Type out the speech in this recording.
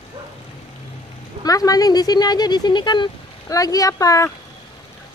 Mas mancing di sini aja, di sini kan lagi apa?